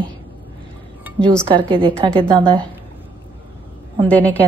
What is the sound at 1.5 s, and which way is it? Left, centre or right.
Speech, right.